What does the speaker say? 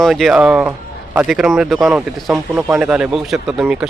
जे अतिक्रमण दुकान होते ते संपूर्ण पाण्यात आले. बघू शकता तुम्ही.